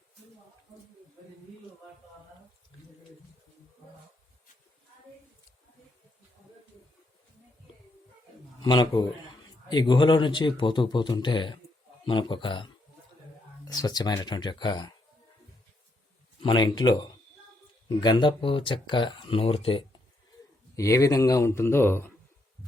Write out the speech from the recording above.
మనకు ఈ గుహలో నుంచి పోతూ పోతుంటే మనకు ఒక స్వచ్ఛమైనటువంటి యొక్క మన ఇంట్లో గంధపు చెక్క నూరితే ఏ విధంగా ఉంటుందో.